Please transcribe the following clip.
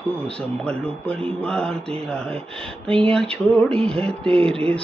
को संभालो परिवार तेरा है, नैया छोड़ी है तेरे।